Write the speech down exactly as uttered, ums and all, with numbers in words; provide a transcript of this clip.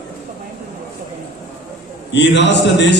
ఈ రాష్ట్ర దేశ.